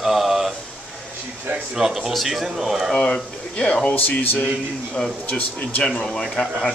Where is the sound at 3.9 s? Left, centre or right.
Left.